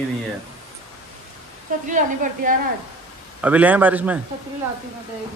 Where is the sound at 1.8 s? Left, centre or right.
Right.